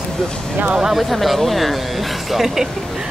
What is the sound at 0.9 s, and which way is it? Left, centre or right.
Speech, centre.